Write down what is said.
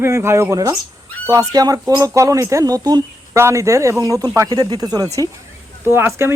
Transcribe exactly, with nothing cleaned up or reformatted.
প্রেমী ভাই ও বোনেরা, তো আজকে আমার কোলো কলোনিতে নতুন প্রাণীদের এবং নতুন পাখিদের দিতে চলেছি। তো আজকে আমি।